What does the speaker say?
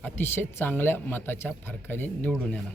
अतिशय चांगल्या मताच्या फरकाने निवडून येणार.